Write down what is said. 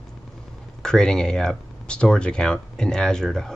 Creating a storage account in Azure to